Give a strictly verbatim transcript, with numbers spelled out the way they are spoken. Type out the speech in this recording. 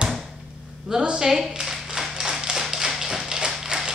Little shake.